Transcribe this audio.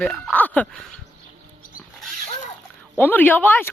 Ah. Onur yavaş.